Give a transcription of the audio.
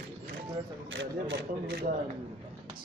అదే మొత్తం.